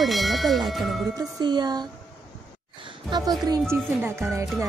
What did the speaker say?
കൂടെയുള്ള ബെല്ലൈക്കണും കൂടി പ്രസ് ചെയ്യുക. അപ്പോൾ ക്രീം ചീസ് ഉണ്ടാക്കാനായിട്ട് ഞാൻ